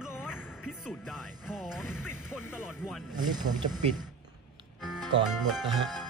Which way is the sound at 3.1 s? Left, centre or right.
Centre.